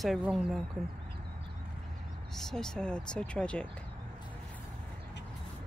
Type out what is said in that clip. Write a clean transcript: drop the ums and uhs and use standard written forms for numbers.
So wrong, Malcolm. So sad, so tragic.